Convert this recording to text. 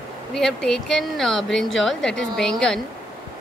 We have taken brinjal, that is bengan.